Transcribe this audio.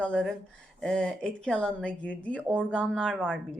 Etki alanına girdiği organlar var biliyorsunuz.